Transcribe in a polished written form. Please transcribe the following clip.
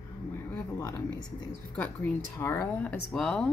We have a lot of amazing things. We've got green Tara as well.